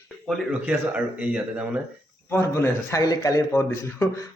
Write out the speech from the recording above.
কলি ৰখি আছোঁ আৰু এই ইয়াতে তাৰমানে পথ বনাই আছোঁ। ছাগলীক কালি পথ দিছিলোঁ।